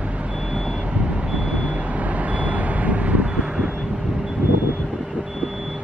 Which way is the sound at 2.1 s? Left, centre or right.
Right.